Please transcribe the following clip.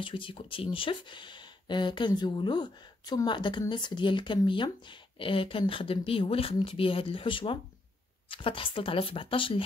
شوية تينشف، كنزولوه. ثم داك النصف ديال الكمية كنخدم به، هو اللي خدمت به هاد الحشوه، فتحصلت على 17.